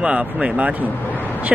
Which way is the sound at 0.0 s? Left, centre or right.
Centre.